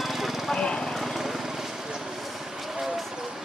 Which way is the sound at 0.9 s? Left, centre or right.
Centre.